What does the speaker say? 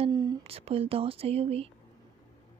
Spoiled ako sa'yo eh.